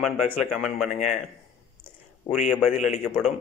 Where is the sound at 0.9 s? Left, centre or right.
Left.